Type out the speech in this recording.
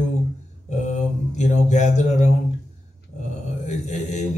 To gather around.